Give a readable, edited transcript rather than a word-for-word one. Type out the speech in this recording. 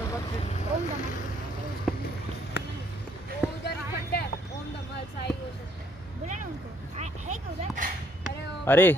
उधर इकट्ठे ओम धमाल साई वो सब। बोला ना उनको, है क्या उधर? अरे।